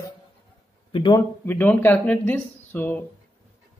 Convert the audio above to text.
We don't calculate this, so.